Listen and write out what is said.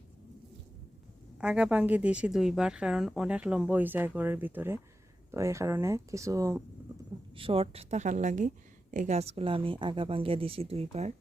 আগা ভাঙ্গি দিছি দুইবার, কারণ অনেক লম্বা হয়ে যায় ঘরের ভিতরে। তো এই কারণে কিছু শর্ট থাকার লাগি এই গাছগুলো আমি আগা ভাঙ্গিয়া দিছি দুইবার।